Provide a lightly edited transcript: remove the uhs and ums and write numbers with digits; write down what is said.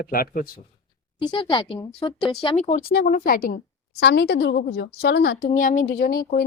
Flirt করছো? কিসের ফ্ল্যাটিং? সত্যি বলছি, আমি করছি না কোনো ফ্ল্যাটিং। সামনেই তো দুর্গাপুজো, চলো না তুমি আমি দুজনেই করে।